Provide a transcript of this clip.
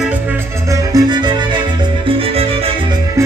(no speech)